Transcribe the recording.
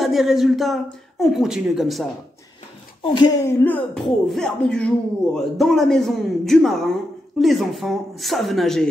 A des résultats, on continue comme ça. Ok, le proverbe du jour. Dans la maison du marin, les enfants savent nager.